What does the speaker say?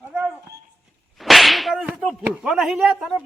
અરે, શું કરે છે તું? ભૂલતો નહીં લે તને.